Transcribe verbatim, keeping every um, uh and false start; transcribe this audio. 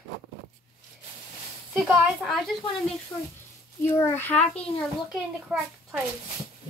So guys, I just want to make sure you're happy and you're looking in the correct place.